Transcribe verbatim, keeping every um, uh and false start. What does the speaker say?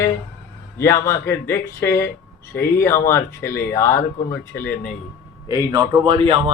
যে আমাকে দেখছে সেই আমার ছেলে, আর কোনো ছেলে নেই। এই নটবরই আমার।